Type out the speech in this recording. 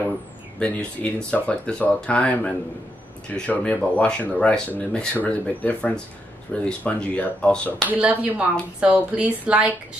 We've been used to eating stuff like this all the time, and she showed me about washing the rice, and it makes a really big difference. It's really spongy also. We love you, Mom. So please like,